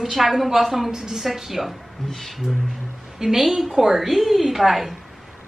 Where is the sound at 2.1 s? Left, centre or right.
Centre.